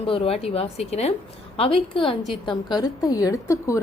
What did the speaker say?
ஒரு வாட்டி வாசிக்கிறேன். அவைக்கு அஞ்சி தம் கருத்தை எடுத்து கூற.